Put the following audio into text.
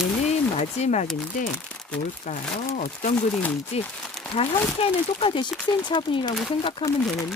얘는 마지막인데 뭘까요? 어떤 그림인지 다 형태는 똑같아요. 10cm 화분이라고 생각하면 되는데.